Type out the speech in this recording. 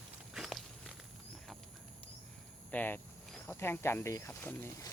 นะครับ แต่เขาแทงจันทร์ดีครับต้นนี้